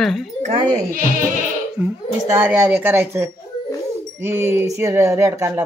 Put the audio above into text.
काय आहे इथं? नुसतं अरे अरे करायचं. ही शिर रेडकांना.